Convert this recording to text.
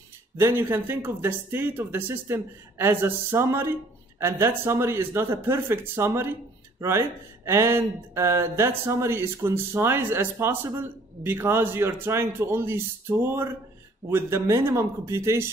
Then you can think of the state of the system as a summary, and that summary is not a perfect summary, right? And that summary is concise as possible because you're trying to only store with the minimum computation.